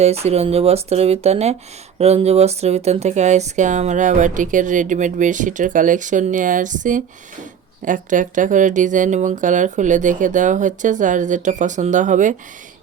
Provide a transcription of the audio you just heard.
রঞ্জু বস্ত্র বিতানে। রঞ্জু বস্ত্র বিতান থেকে আজকে আমরা বাটিকের রেডিমেড বেডশিটের কালেকশন নিয়ে আসছি। একটা একটা করে ডিজাইন এবং কালার খুলে দেখে দেওয়া হচ্ছে, যার যেটা পছন্দ হবে।